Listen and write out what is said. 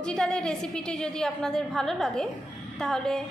সবজি ডালের রেসিপিটি যদি আপনাদের ভালো লাগে তাহলে